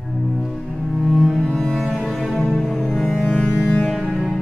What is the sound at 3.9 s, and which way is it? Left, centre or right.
Music, centre.